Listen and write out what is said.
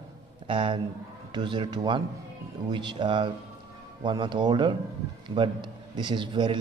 and 2021, which are 1 month older, but this is very